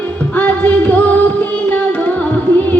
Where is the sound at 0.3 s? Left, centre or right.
Left.